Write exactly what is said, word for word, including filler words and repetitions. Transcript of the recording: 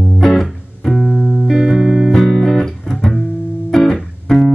(no speech)